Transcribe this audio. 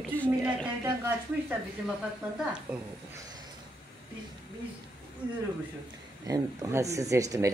Bütün millet evden kaçmış da bizim apartmanda. Biz uyurmuşuz. Hem halsizleştim.